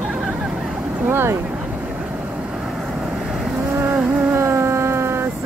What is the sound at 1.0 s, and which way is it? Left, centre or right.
Boat, right.